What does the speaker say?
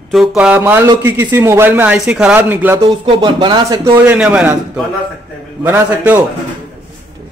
तो मान लो कि किसी मोबाइल में आईसी खराब निकला तो उसको बना सकते हो या नहीं बना सकते हो? बना सकते हैं, बना सकते हो।